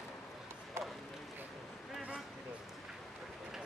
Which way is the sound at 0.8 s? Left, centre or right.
Right.